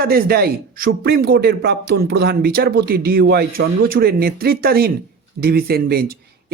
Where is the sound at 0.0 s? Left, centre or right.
Right.